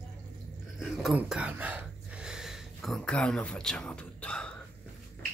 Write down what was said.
Con calma, con calma facciamo tutto.